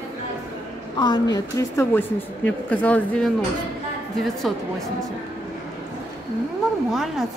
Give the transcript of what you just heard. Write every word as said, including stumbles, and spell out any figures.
А, нет, триста восемьдесят. Мне показалось девяносто. девятьсот восемьдесят. Ну, нормально.